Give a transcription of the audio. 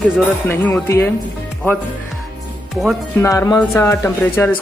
की ज़रूरत नहीं होती है। बहुत बहुत नॉर्मल सा टेम्परेचर।